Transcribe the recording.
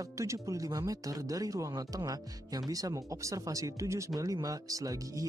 75 meter dari ruangan tengah yang bisa mengobservasi 795 selagi ia.